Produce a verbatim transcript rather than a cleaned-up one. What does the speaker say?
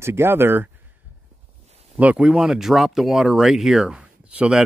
Together, look, we want to drop the water right here so that